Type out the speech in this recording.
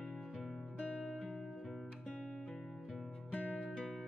(no speech)